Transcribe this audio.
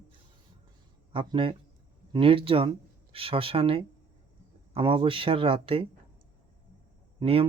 আপনি নির্জন শ্মশানে অমাবস্যার রাতে নিয়ম।